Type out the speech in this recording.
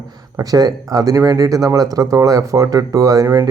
പക്ഷേ അതിന് വേണ്ടിയിട്ട് നമ്മൾ എത്രത്തോളം എഫേർട്ട് ഇട്ടു, അതിന് വേണ്ടി.